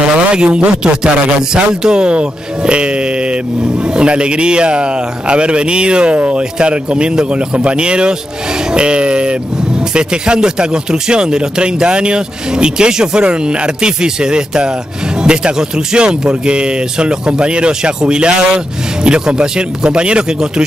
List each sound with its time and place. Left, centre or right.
0.0 s a man's voice: right
1.7 s a man's voice: centre